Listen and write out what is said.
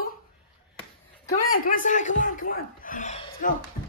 Come in, come inside, come on, come on. Let's go.